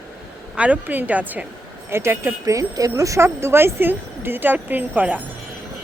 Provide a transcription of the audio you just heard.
আরও প্রিন্ট আছে, এটা একটা প্রিন্ট। এগুলো সব Dubai silk digital print করা।